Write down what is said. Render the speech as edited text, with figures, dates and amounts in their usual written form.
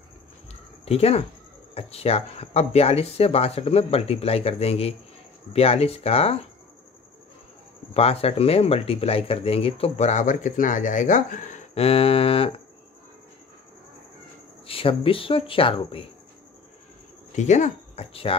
ठीक है ना। अच्छा, अब 42 से 62 में मल्टीप्लाई कर देंगे, 42 का 62 में मल्टीप्लाई कर देंगे तो बराबर कितना आ जाएगा, 2604 रुपये, ठीक है ना। अच्छा।